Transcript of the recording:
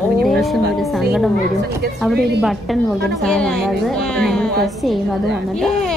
ദേഷ്യം വരും, സങ്കടം വരും. അവിടെ ഒരു ബട്ടൺ പോലത്തെ ഒരു സാധനമുണ്ട്. അത് നമ്മൾ പ്രസ് ചെയ്യുമ്പോൾ അത് വന്നിട്ട്.